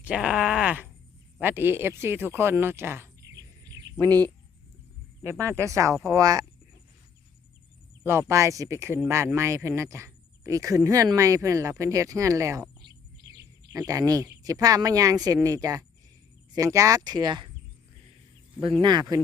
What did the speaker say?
จ้า หวัดดี FC ทุกคนเนาะจ้า มื้อนี้ได้มาแต่เช้าเพราะว่า รอบบ่ายสิไปขึ้นบ้านใหม่เพิ่นนะจ้ะ ไปขึ้นเฮือนใหม่เพิ่นล่ะ เพิ่นเฮ็ดเฮือนแล้ว นั่นจ้ะ นี่สิพามาย่างเส้นนี่จ้ะ เส้นจากเถื่อ เบิ่งนาเพิ่น